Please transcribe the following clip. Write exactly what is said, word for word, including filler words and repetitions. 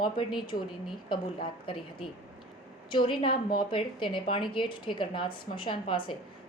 મોપેડની ચોરીની કબૂલાત કરી હતી. ચોરીના મોપેડ તેને પાણીગેટ ઠેકરનાથ સ્મશાન પાસે.